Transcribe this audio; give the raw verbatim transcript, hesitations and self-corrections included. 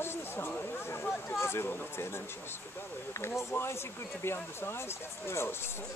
Undersized? Yeah, because they're only ten inches. What, why is it good to be undersized? Well, it's